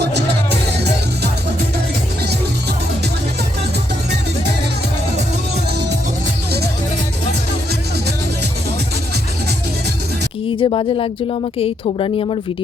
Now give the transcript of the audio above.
কি যে বাজে লাগছিল আমাকে এই থোবড়া নিয়ে আমার ভিডিও।